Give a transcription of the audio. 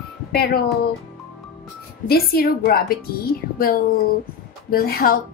Pero this zero gravity will help.